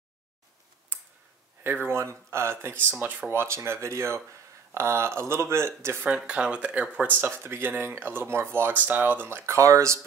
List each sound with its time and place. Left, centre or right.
1.6 s speech: right
6.0 s speech: centre; by 9.9 s right